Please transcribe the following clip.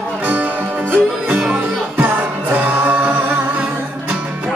Pada.